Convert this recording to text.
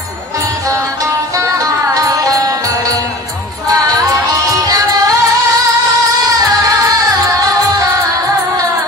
Krishna Krishna Hare Hare, Hare Rama.